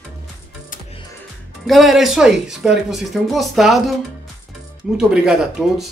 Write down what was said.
Galera, é isso aí. Espero que vocês tenham gostado. Muito obrigado a todos.